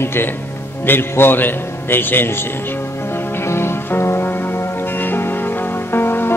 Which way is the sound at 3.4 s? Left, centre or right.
Left.